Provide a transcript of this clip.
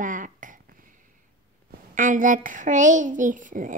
Back. And the crazy